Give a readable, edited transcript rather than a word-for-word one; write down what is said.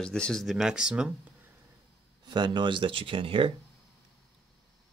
This is the maximum fan noise that you can hear.